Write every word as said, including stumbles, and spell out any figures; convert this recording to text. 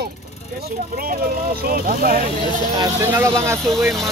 Es un problema nosotros. Así no lo van a subir más.